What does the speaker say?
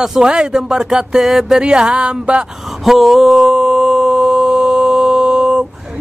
Suhaydin barkatee beryahanba how.